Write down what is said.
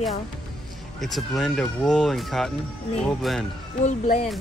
It's a blend of wool and cotton. Wool blend. Wool blend.